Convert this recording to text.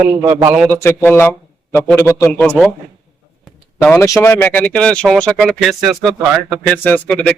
ভালো মতো চেক করলাম, তা পরিবর্তন করব। তা অনেক সময় মেকানিক্যালের সমস্যার কারণে ফেজ চেঞ্জ করতে হয়, তো ফেজ চেঞ্জ করে।